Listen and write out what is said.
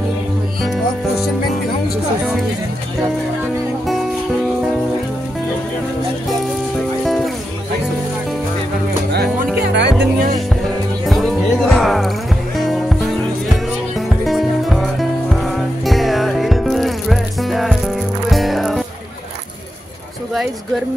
और question bank दिखाऊं इसका। कौन कह रहा है दुनिया। सो गाइस गर्मी।